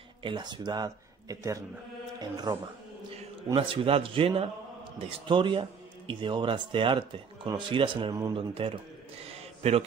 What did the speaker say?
En la ciudad eterna, en Roma. Una ciudad llena de historia y de obras de arte conocidas en el mundo entero, pero.